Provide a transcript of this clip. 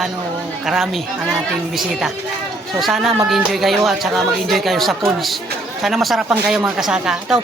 Gaano karami ang ating bisita. So sana mag-enjoy kayo at saka mag-enjoy kayo sa foods. Sana masarapan kayo, mga kasaka. Ito,